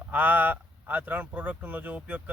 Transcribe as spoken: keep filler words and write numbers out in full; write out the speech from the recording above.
આ આ ત્રણ પ્રોડક્ટનો જો ઉપયોગ.